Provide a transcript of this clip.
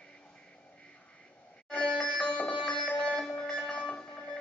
(no speech)